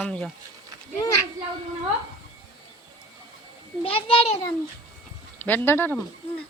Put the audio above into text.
રમજો. બે દાડે રમી. બેટ દડા રમો. ના.